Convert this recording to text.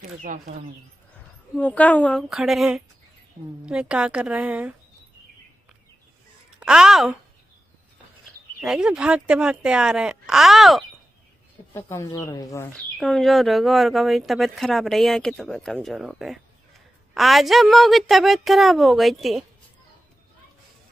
वो कहाँ हुआ खड़े हैं, मैं क्या कर रहे हैं? आओ, ऐसे भागते भागते आ रहे हैं। आओ। कितना कमजोर है। कमजोर हो गए और कभी तबीयत खराब रही है कि तबीयत कमजोर हो गए। आज हम की तबीयत खराब हो गई थी।